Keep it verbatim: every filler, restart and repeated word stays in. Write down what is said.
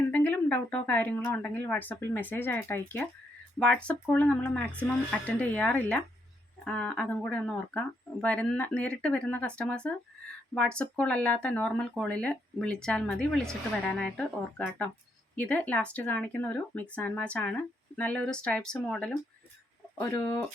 എന്തെങ്കിലും ഡൗട്ടോ കാര്യങ്ങളോ ഉണ്ടെങ്കിൽ വാട്സപ്പിൽ മെസ്സേജ് ആയിട്ട് അയയ്ക്കുക. വാട്സപ്പ് കോൾ നമ്മൾ മാക്സിമം അറ്റൻഡ് ചെയ്യാറില്ല, അതും കൂടെ ഒന്ന് ഓർക്കുക. വരുന്ന നേരിട്ട് വരുന്ന customers WhatsApp call അല്ലാത്ത നോർമൽ കോളിൽ വിളിച്ചാൽ മതി. വിളിച്ചിട്ട് വരാനായിട്ട് ഓർക്കുക കേട്ടോ. ഇത് ലാസ്റ്റ് കാണിക്കുന്ന ഒരു mix and match ആണ്. നല്ലൊരു സ്ട്രൈപ്സ് മോഡലും ഒരു.